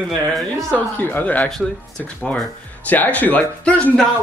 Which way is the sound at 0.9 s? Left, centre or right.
Left.